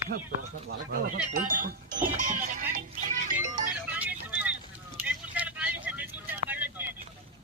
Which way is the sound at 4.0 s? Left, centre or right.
Centre.